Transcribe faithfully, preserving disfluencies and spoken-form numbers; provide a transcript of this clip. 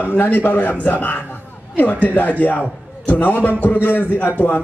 Nani barua ya mzamana, ni watendaji hao. Tunaomba mkurugenzi atuambie.